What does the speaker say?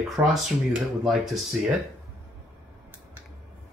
Across from you that would like to see it.